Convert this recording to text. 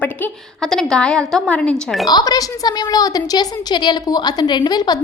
అతని గాయాలతో మరణించాడు. ఆపరేషన్ సమయంలో అతను చేసిన చర్యలకు అతను 2013.